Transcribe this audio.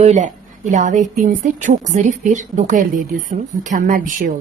Böyle ilave ettiğinizde çok zarif bir doku elde ediyorsunuz. Mükemmel bir şey oluyor.